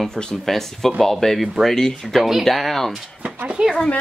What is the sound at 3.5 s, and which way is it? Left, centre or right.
Speech, centre.